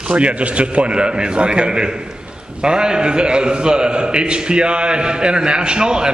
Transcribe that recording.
Yeah, just point it at me is all you gotta do. All right, this is HPI International, and